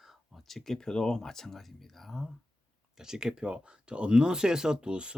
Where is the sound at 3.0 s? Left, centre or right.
Centre.